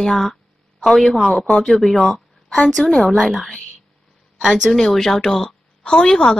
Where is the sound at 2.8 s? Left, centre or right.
Centre.